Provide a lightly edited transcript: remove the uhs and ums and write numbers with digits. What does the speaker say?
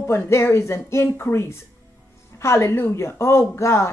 There is an increase. Hallelujah. Oh God.